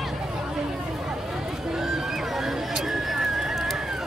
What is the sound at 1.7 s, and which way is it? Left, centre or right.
Neigh, centre.